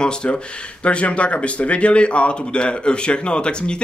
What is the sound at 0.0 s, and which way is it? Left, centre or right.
Speech, left.